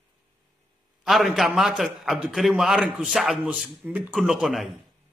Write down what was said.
Arrinkaa maanta Cabdikariim waa arrinkuu Sacad Muuse mid ku noqonayay.